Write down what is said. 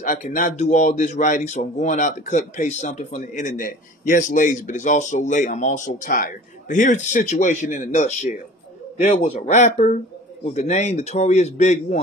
I cannot do all this writing, so I'm going out to cut and paste something from the internet. Yes, lazy, but it's also late. I'm also tired. But here's the situation in a nutshell. There was a rapper with the name Notorious Big One.